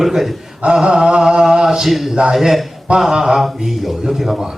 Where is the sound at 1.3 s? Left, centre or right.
Right.